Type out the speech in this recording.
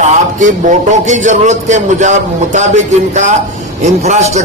आपकी वोटों की जरूरत के मुताबिक इनका इंफ्रास्ट्रक्चर।